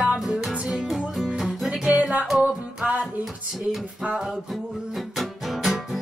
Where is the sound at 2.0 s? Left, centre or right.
Right.